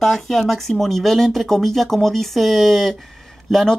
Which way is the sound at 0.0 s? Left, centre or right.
Centre.